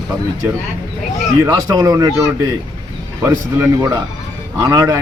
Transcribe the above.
పదవి ఇచ్చారు. ఈ రాష్ట్రంలో ఉన్నటువంటి పరిస్థితులన్నీ కూడా ఆనాడు.